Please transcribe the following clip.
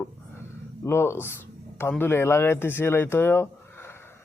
పందులు ఎలాగైతే సేల్ అవుతాయో.